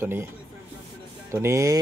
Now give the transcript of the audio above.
ตัวนี้